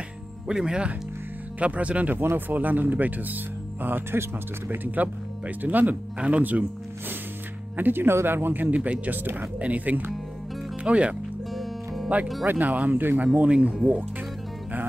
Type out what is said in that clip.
William here, club president of 104 London Debaters, our Toastmasters debating club based in London and on Zoom. And did you know that one can debate just about anything? Oh yeah. Like right now I'm doing my morning walk.